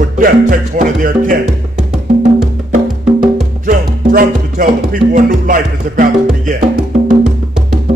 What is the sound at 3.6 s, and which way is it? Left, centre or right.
Music, right.